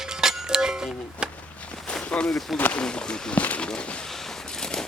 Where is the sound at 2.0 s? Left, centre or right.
Left.